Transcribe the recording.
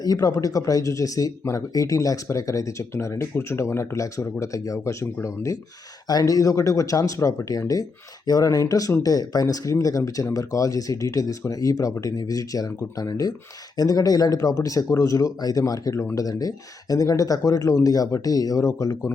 ఈ ప్రాపర్టీ యొక్క ప్రైస్ వచ్చేసి మనకు 18 ల్యాక్స్ పర్ ఎకర్ అయితే చెప్తున్నారండి. కూర్చుంటే 1 are 2 lakhs వరకు కూడా తగ్గే అవకాశం కూడా ఉంది. అండ్ ఇది ఒక ఛాన్స్ ప్రాపర్టీ అండి. ఎవరైనా ఇంట్రెస్ట్ ఉంటే పైన స్క్రీన్ మీద కనిపించే నెంబర్ కాల్ చేసి డీటెయిల్ తీసుకుని ఈ ప్రాపర్టీని విజిట్ చేయాలనుకుంటున్నానండి. ఎందుకంటే ఇలాంటి ప్రాపర్టీస్ ఎక్కువ రోజులు అయితే మార్కెట్లో ఉండదండి. ఎందుకంటే తక్కువ రేట్లో ఉంది కాబట్టి ఎవరో ఒకళ్ళు.